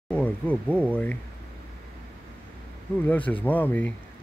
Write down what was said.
Boy, good boy. Who loves his mommy?